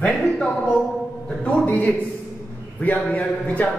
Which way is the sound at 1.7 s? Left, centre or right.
Left.